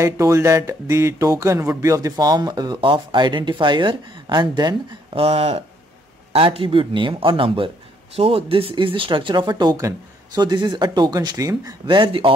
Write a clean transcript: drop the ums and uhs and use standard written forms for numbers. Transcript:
I told that the token would be of the form of identifier and then attribute name or number. So this is the structure of a token. So this is a TokenStream where the